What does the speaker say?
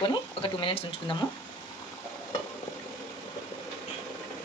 ఒక 2 మినిట్స్ ఉంచుకుందాము.